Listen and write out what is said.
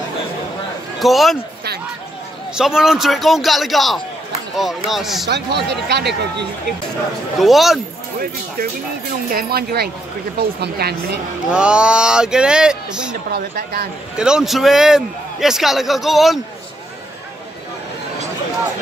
Go on. Someone onto it. Go on, Gallagher. Oh, nice. Don't pass it to Gallagher. Go on. Whatever you do, when you even on there, mind your head, because the ball comes down a minute. Ah, get it. The wind will blow it back down. Get on to him. Yes, Gallagher, go on.